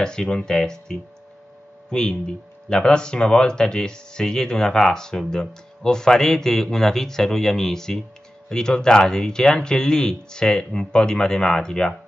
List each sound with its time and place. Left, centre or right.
0.0 s speech: centre